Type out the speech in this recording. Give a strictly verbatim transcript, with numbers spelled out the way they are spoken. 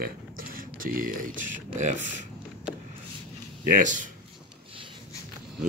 T H F. Yes.